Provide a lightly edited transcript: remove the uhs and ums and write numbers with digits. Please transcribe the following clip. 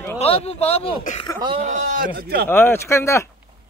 바보 바보. 아, 진짜. 아, 축하합니다.